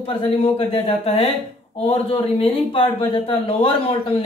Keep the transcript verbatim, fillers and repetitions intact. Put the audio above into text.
ऊपर से रिमूव कर दिया जाता है और जो रिमेनिंग पार्ट बच जाता है लोअर मोल्टन।